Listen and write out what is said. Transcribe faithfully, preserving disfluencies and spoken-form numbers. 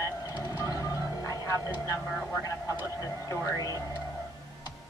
I have this number. We're gonna publish this story.